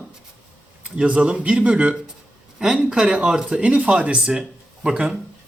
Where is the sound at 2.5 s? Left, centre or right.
Centre.